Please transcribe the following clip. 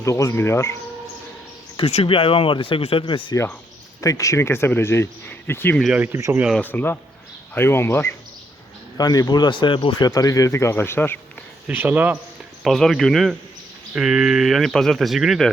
9 milyar. Küçük bir hayvan vardı size gösterdim ya, siyah. Tek kişinin kesebileceği 2 milyar 2,5 milyar arasında hayvan var. Yani burada size bu fiyatları verdik arkadaşlar. İnşallah pazar günü yani pazartesi günü de.